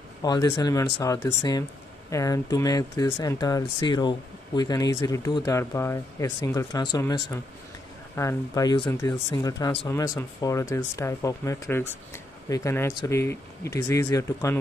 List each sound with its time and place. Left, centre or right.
0.2 s speech: centre